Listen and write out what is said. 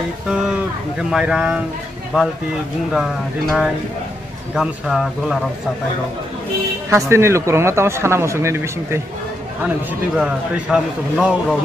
To hingke mairang balti gunda rinai gamsa gola rok chatai rok. Hasteni lukurokno tamo sana muchung nini bisingtwi? Ani bisingtwi ba tei sa muchung nok rok.